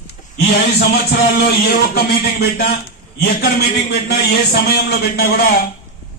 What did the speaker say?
ఈ 5 సంవత్సరాల్లో ఏ ఒక్క మీటింగ్ పెట్టినా, ఎక్కడ మీటింగ్ పెట్టినా, ఏ సమయంలో పెట్టినా కూడా.